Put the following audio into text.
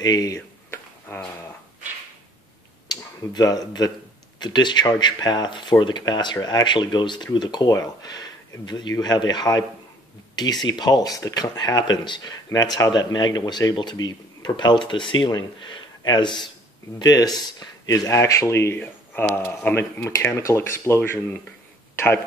The discharge path for the capacitor actually goes through the coil. You have a high DC pulse that happens, and that's how that magnet was able to be propelled to the ceiling, as this is actually a mechanical explosion type.